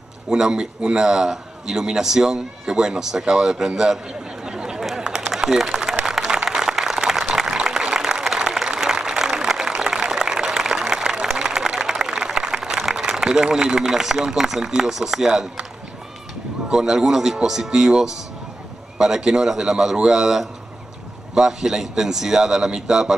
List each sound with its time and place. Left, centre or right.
0.3 s a man's voice: centre
5.0 s a sound: centre
5.3 s applause: centre
9.3 s a sound: centre
12.9 s a man's voice: centre
16.7 s a man's voice: centre